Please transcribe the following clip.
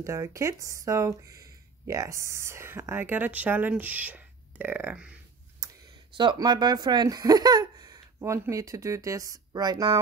Their kids. So yes, I got a challenge there. So my boyfriend want me to do this right now.